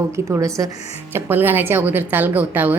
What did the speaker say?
की थोडंसं चप्पल घालायच्या अगोदर चाल गवतावर.